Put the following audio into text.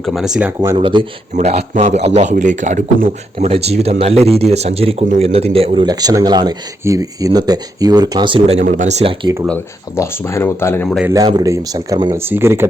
നമുക്ക് മനസ്സിലാക്കുവാനുള്ളത് നമ്മുടെ ആത്മാവ് അള്ളാഹുവിലേക്ക് അടുക്കുന്നു, നമ്മുടെ ജീവിതം നല്ല രീതിയിൽ സഞ്ചരിക്കുന്നു എന്നതിന്റെ ഒരു ലക്ഷണങ്ങളാണ് ഇന്നത്തെ ഈ ഒരു ക്ലാസ്സിലൂടെ നമ്മൾ മനസ്സിലാക്കിയിട്ടുള്ളത്. അള്ളാഹു സുബ്ഹാനഹു വ തആല നമ്മുടെ എല്ലാവരുടെയും സൽക്കർമ്മങ്ങൾ സ്വീകരിക്കട്ടെ.